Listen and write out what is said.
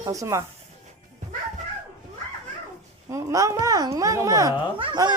다솜아. 응, 망망, 망망. 뭐야?